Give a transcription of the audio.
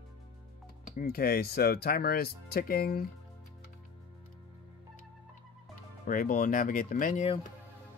Okay, so timer is ticking. We're able to navigate the menu.